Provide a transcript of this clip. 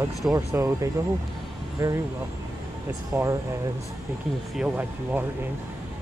Store, so they go very well as far as making you feel like you are in